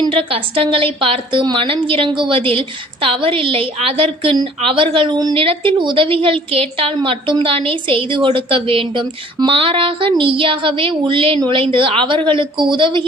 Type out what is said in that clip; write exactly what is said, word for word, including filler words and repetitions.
கஷ்டங்களை பார்த்து மனம் இறங்குவதில் தவறில்லை. அதற்கு அவர்கள் உன்னிடத்தில் உதவிகள் கேட்டால் மட்டும்தானே செய்து கொடுக்க வேண்டும். மாறாக நீயாகவே உள்ளே நுழைந்து அவர்களுக்கு உதவுகின்ற.